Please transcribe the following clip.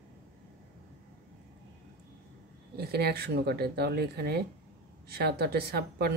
এখানে 1 শূন্য কাটে, তাহলে এখানে 7 8 56।